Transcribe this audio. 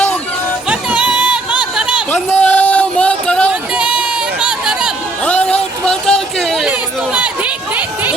বন্দে মাতরম! বন্দে মাতরম! বন্দে মাতরম! ভারত মাতা কি! পুলিশ তোমায় ধিক ধিক ধিক।